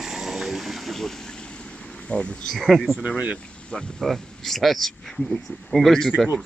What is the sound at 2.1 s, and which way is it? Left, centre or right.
Speech, left.